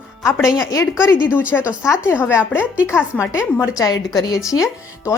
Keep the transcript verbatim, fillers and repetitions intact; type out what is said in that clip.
આપણે અહીંયા એડ કરી દીધું છે. તો સાથે હવે આપણે તીખાસ માટે મરચાં એડ કરીએ છીએ. તો.